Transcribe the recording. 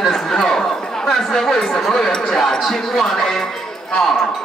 的时候，那时候为什么会有假青蛙呢？啊？